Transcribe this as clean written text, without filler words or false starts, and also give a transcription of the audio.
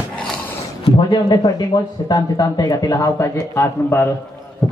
भोजे उंडे ᱟᱹᱰᱤ ᱢᱚᱡᱽ चेतान चेतान ते गति लहाव का जे 8 नंबर।